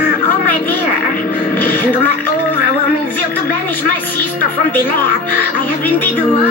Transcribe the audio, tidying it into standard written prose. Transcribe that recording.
Oh, my dear. And my overwhelming zeal to banish my sister from the lab, I have indeed.